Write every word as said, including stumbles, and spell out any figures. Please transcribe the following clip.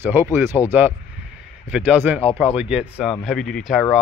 So hopefully this holds up. If it doesn't, I'll probably get some heavy duty tie rod.